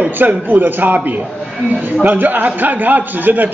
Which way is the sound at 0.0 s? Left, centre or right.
Right.